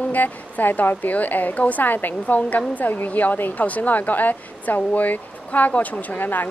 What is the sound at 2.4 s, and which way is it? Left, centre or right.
A woman's voice, left.